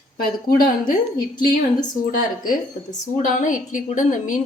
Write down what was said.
இப்போ அது கூட வந்து இட்லியும் வந்து சூடாக இருக்குது. இப்போ இந்த சூடான இட்லி கூட இந்த மீன்